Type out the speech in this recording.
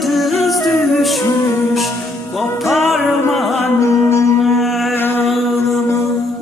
Düşmüş, koparma anne ağlama.